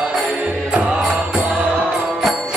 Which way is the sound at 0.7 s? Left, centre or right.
Centre.